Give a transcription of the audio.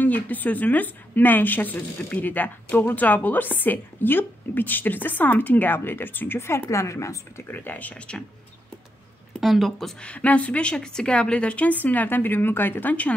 7 sözümüz məişə sözüdür biri də. Doğru cavab olur C. Y bitişdirici samitin qəbul edir. Çünki fərqlənir mənsubiyyətə görə dəyişərkən. 19. Mənsubiyyət şəkilçisi qəbul edərkən isimlərdən biri ümumi qaydadan kənar.